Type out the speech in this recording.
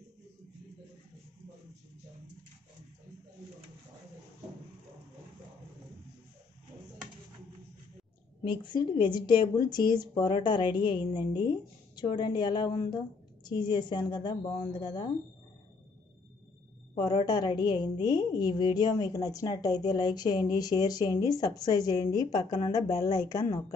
Mixed vegetable cheese parotta ready అయిందండి. చూడండి ఎలా ఉందో. చీజ్ వేసాను కదా, బాగుంది కదా. పరోటా రెడీ అయింది. ఈ వీడియో మీకు నచ్చినట్టయితే లైక్ చేయండి, షేర్ చేయండి, సబ్స్క్రైబ్ చేయండి. పక్కనున్న బెల్ ఐకాన్ నొక్కండి.